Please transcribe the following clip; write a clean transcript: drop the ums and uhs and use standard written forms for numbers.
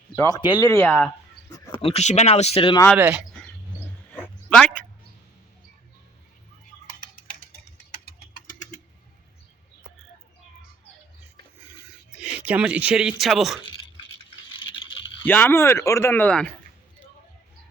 Yok gelir ya. O kuşu ben alıştırdım abi. Bak. Yağmur içeri git çabuk. Yağmur oradan dolan.